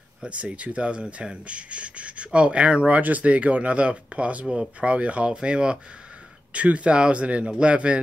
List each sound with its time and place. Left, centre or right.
0.2 s speech: right